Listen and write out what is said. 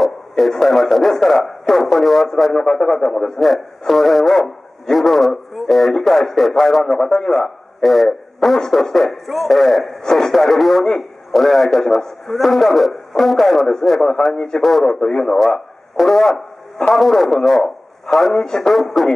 伝えました。ですから、今日ここにお集まりの方々もですね、その辺を十分理解して、台湾の方には、同志として接してあげるようにお願いいたします。とにかく今回のですね、この反日暴動というのは、これはパブロフの反日ドッグに。